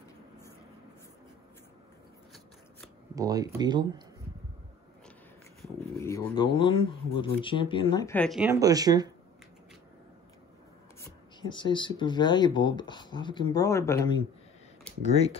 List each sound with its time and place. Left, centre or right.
3.2 s speech: centre
5.9 s speech: centre
11.0 s speech: centre
15.0 s speech: left